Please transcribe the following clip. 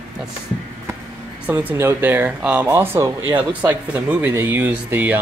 That's something to note there. Also, yeah, it looks like for the movie they used the